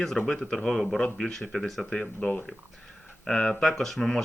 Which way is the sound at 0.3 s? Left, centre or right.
Centre.